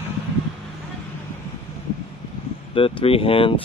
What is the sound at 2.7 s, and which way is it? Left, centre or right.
Speech, left.